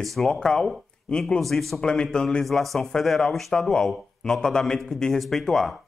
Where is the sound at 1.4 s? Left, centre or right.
Centre.